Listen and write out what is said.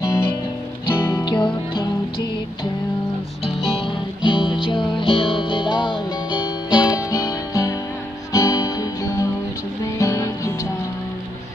Take your protein pills and put your helmet on. Start to grow to make you tall.